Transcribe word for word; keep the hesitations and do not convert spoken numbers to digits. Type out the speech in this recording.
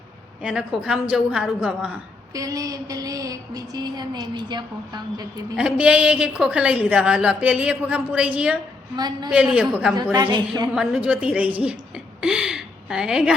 એને ખોખામાં જવું સારું ગમે. હા. પેલી પેલી એક બીજી છે ને, એ બીજા ખોખામાં જતી રહી. બે એક એક ખોખા લઈ લીધા. હા, લો, પેલી એ ખોખામાં પુરાઈ જઈએ, મનનું પેલી એ ખોખામાં પુરાઈ જઈએ, મનનું જોતી રહી જઈએ. હા.